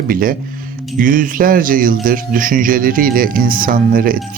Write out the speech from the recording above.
Bile yüzlerce yıldır düşünceleriyle insanları.